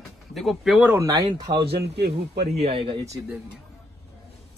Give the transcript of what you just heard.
देखो प्योर और 9000 के ऊपर ही आएगा ये चीज देखिए।